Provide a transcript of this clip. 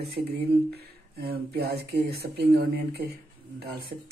ऐसे ग्रीन प्याज के, स्प्रिंग ऑनियन के डाल सकते।